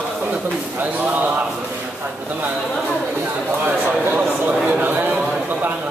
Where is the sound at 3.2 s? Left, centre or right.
Right.